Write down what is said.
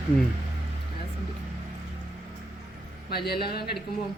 മല്ലിയെല്ലാം കടിക്കുമ്പോൾ.